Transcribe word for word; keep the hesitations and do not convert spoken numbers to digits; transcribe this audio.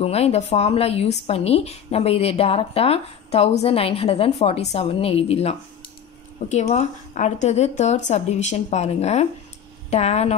இந்த formula use பண்ணி நம்ம இதை டேரெக்டாக thousand nine hundred and forty seven எழுதிடலாம். ஓகேவா? அடுத்தது தேர்ட் சப்டிவிஷன் பாருங்கள். Tan.